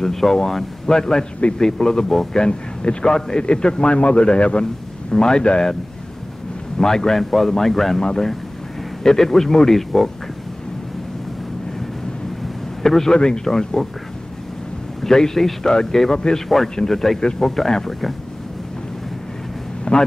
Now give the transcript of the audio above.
And so on. Let's be people of the book. And it took my mother to heaven, my dad, my grandfather, my grandmother. It was Moody's book. It was Livingstone's book. J.C. Studd gave up his fortune to take this book to Africa. And I